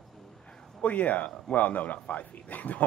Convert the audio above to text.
Well, yeah. Well, no, not 5 feet. They don't.